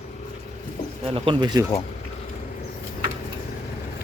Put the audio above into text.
แต่ละคนไปซื้อของ